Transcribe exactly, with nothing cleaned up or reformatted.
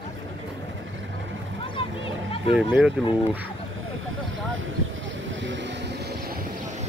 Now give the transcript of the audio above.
Primeira de luxo.